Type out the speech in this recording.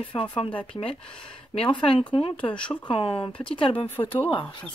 Fait en forme d'Happy Mail. Mais en fin de compte, je trouve qu'en petit album photo, alors ça